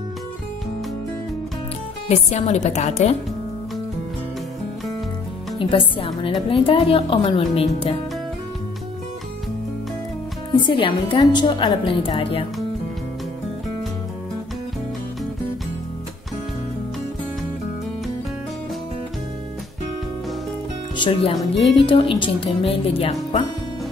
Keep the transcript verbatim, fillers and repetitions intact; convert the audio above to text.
Lessiamo le patate. Impastiamo nella planetaria o manualmente. Inseriamo il gancio alla planetaria. Sciogliamo il lievito in cento millilitri di acqua.